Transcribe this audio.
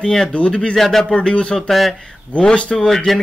हैं, दूध भी ज़्यादा प्रोड्यूस होता है, गोश्त जिन।